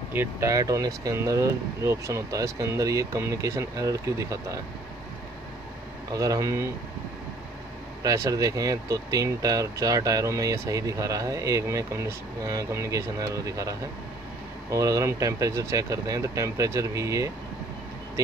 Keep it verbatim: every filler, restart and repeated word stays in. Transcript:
ये टायरट्रॉनिक्स के अंदर जो ऑप्शन होता है, इसके अंदर ये कम्युनिकेशन एरर क्यों दिखाता है। अगर हम प्रेशर देखें तो तीन टायर चार टायरों में ये सही दिखा रहा है, एक में कम्युनिकेशन एरर दिखा रहा है। और अगर हम टेम्परेचर चेक करते हैं तो टेम्परेचर भी ये।